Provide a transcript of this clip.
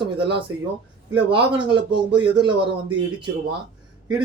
இதெல்லாம் செய்யும். இல்லை வாகனங்களில் போகும்போது எதிரில் வர வந்து இடிச்சிருவான்.